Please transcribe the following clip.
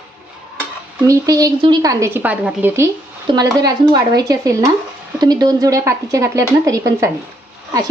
मी इथे एक जुडी कांद्याची पात घातली होती. तुम्हाला जर अजून वाढवायची असेल ना तर तुम्ही 2 जोड्या पातीच्या घातल्यात ना तरी पण चालेल. अशी.